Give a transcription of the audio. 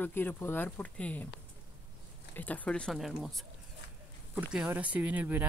Lo quiero podar porque estas flores son hermosas. Porque ahora se viene el verano.